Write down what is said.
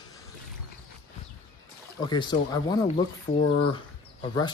Okay, so I want to look for a restaurant.